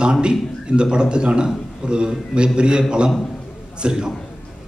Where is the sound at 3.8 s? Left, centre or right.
Centre.